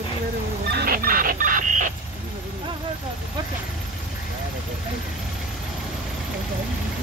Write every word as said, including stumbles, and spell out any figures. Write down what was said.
ಹಾಂ, ಹೌದು ಹೌದು, ಬರ್ತೇನೆ.